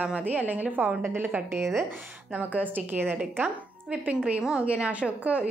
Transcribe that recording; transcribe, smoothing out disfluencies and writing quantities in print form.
മതി, അല്ലെങ്കിൽ ഫൗണ്ടൻറ്റിൽ കട്ട് ചെയ്ത് നമുക്ക് സ്റ്റിക്ക് ചെയ്തെടുക്കാം. വിപ്പിംഗ് ക്രീമോ ഗനാഷോ ഒക്കെ